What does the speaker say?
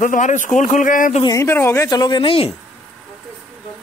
तो तुम्हारे स्कूल खुल गए हैं, तुम यहीं पर रहोगे, चलोगे नहीं?